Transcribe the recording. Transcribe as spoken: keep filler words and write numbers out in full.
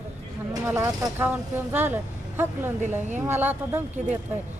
आणि मला आता खाऊन पिऊन झालं, हकलून दिलं. हे मला आता धमकी देतोय.